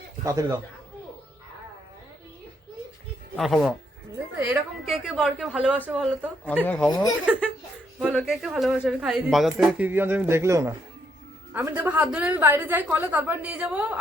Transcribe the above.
তাড়াতাড়ি দাও, আর খাবো না। এরকম কে কে বরকে ভালোবাসে বলো তো? আমি আর খাবো না। বলো কে কে ভালোবাসে, আমি খাইয়ে দিচ্ছি। বাজার থেকে কি কি আনছে আমি দেখলেও না। আমি দেবো হাত ধরে, আমি বাইরে যাই কলে, তারপর নিয়ে যাবো।